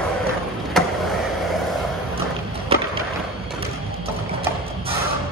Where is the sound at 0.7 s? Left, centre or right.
Centre.